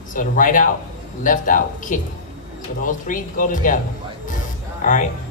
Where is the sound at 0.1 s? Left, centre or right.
Left.